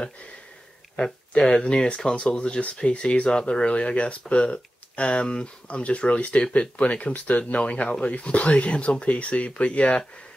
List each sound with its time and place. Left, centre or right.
1.6 s speech: left